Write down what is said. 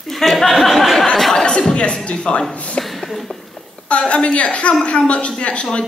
Yeah. That's fine. A simple yes would do fine. I mean, yeah, how much of the actual